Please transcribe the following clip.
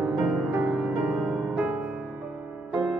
(no speech)